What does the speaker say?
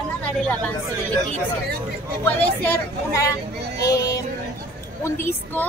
Van a dar el avance del eclipse. Puede ser un disco.